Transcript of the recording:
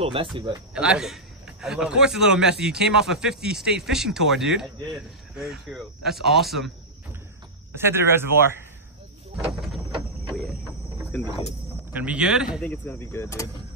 A little messy, but I love it. I love it. Of course it's a little messy. You came off a 50-state fishing tour, dude. I did. Very true. That's awesome. Let's head to the reservoir. Oh yeah, it's going to be good. Going to be good? I think it's going to be good, dude.